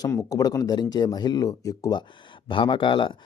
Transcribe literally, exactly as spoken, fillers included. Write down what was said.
ముక్కుపుడకను ధరించే మహిళలు ఎక్కువ. భామకాల.